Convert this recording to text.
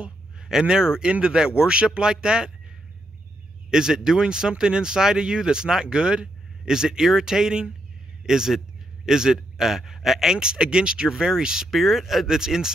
And they're into that worship like that? Is it doing something inside of you that's not good? Is it irritating? Is it angst against your very spirit that's inside?